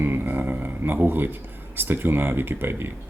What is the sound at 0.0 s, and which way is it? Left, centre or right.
Speech, right.